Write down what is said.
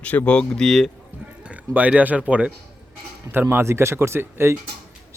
সে ভোগ দিয়ে বাইরে আসার পরে তার মা জিজ্ঞাসা করছে, এই।